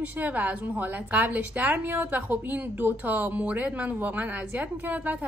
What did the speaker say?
می‌شه و از اون حالت قبلش در میاد و خب این دوتا مورد من واقعا اذیت می‌کرد و.